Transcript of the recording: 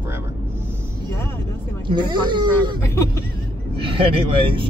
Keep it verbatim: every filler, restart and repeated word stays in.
Forever. Yeah, it does seem like you've been talking forever. Anyways.